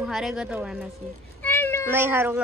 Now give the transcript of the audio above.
हारेगा तो आना चाहिए। नहीं हारूंगा।